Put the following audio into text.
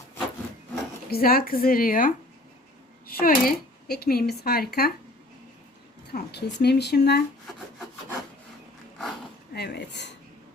Güzel kızarıyor. Şöyle ekmeğimiz harika. Tam kesmemişim ben. Evet.